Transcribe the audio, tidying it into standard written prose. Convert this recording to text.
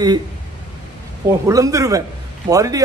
உழந்துருவேன் மறுபடியும்.